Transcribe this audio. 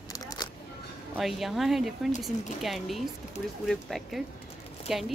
और यहाँ है डिफरेंट किस्म की कैंडीज़, पूरे पूरे पैकेट कैंडी।